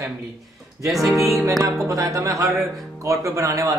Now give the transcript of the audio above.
Family. जैसे कि मैंने आपको बताया था मैं हर कॉर्ड पे बनाने वाला।